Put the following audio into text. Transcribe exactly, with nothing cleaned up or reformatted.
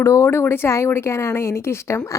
ചൂടോടുകൂടി ചായ കുടിക്കാനാണ് എനിക്കിഷ്ടം.